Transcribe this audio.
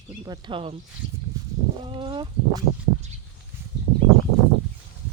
คุณบัวทอง โอ้